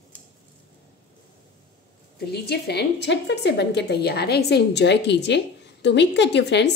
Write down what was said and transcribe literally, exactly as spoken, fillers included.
तो लीजिए फ्रेंड, झटपट से बन के तैयार है, इसे एंजॉय कीजिए। तो उम्मीद करती हूँ फ्रेंड्स।